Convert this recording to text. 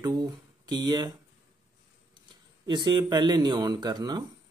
2 की ऐ, इसी पैह्ले निं ऑन करना।